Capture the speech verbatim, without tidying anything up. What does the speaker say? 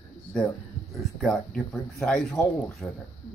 that has got different size holes in it.